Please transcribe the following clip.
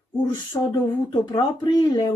Ur so dovuto propri l'è.